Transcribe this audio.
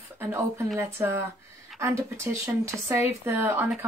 An open letter and a petition to save the